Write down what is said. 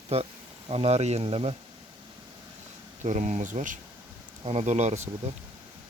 Da ana arı yenileme durumumuz var. Anadolu arısı bu da.